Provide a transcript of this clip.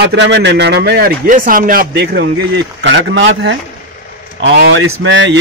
मात्रा में नैनाना में यार। ये सामने आप देख रहे होंगे ये कड़कनाथ है और इसमें ये।